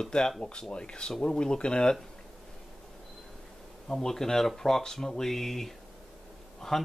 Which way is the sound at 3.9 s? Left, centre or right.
Centre.